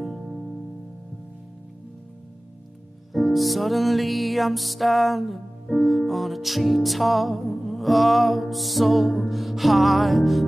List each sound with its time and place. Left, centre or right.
0.0 s music: centre
3.1 s music: centre